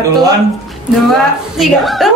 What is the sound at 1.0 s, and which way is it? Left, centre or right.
A woman's voice, centre.